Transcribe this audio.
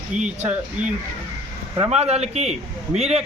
ఈ ప్రమాదాలకి మీరే.